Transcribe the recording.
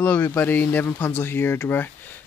Hello everybody, Nevin Punzel here,